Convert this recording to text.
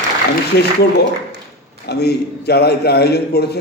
আমি শেষ করব। আমি যারা এটা আয়োজন করেছেন।